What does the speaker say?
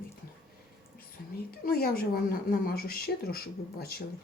Видно. Розумієте? Ну, я вже вам намажу щедро, щоб ви бачили.